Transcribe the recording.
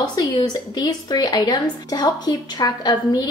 Also use these three items to help keep track of meeting.